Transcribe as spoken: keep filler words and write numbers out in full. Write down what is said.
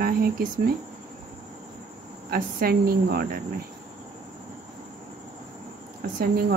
है किसमें, ascending order में, असेंडिंग।